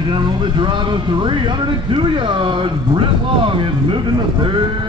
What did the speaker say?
Down on the drive of 302 yards. Brett Long has moved into third.